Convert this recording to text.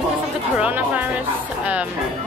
Because of the coronavirus,